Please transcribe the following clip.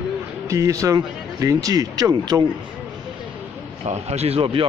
第一僧临济正宗，啊，它是一座比较。